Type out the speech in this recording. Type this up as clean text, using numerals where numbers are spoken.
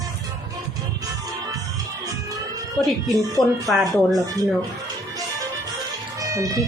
บ่ได้กินป่นปลาโดนแล้วพี่น้อง น้ำพริก